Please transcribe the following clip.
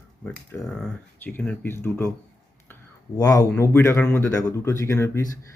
But চিকেনের piece দুটো, wow, 90 টাকার মধ্যে দেখো দুটো চিকেনের পিস।